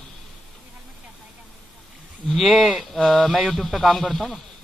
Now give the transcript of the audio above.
ये मैं यूट्यूब पे काम करता हूँ ना।